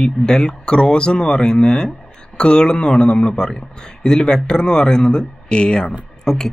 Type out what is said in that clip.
Del cross എന്ന് പറയുന്നതിന് കേൾ എന്നുമാണ് നമ്മൾ പറയുക. ഇതിൽ വെക്ടർ എന്ന് പറയുന്നത് എ ആണ്. ഓക്കെ.